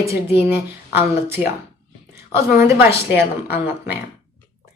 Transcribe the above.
Getirdiğini anlatıyor. O zaman hadi başlayalım anlatmaya.